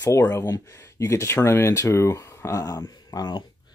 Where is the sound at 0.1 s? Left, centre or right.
Left.